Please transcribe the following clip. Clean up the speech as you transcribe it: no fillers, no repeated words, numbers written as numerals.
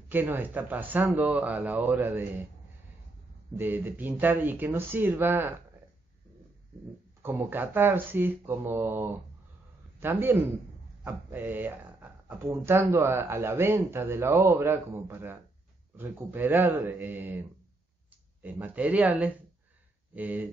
Qué nos está pasando a la hora de pintar y que nos sirva como catarsis, como también apuntando a la venta de la obra, como para recuperar materiales.